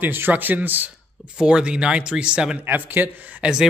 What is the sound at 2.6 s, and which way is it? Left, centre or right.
Speech, right.